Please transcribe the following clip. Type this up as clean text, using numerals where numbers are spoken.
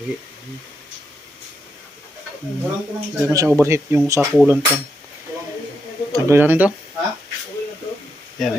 Hindi naman siya overheat yung sa coolant lang. Tanggalin natin to. Yan.